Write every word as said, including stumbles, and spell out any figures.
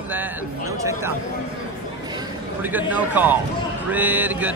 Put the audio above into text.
There and no takedown. Pretty good no call. Pretty good.